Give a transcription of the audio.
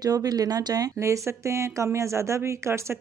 जो भी लेना चाहें ले सकते हैं, कम या ज़्यादा भी कर सकते।